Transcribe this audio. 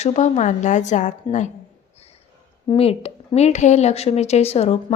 शुभ मानला जात नाही. मीठ. मीठ हे लक्ष्मीचे स्वरूप.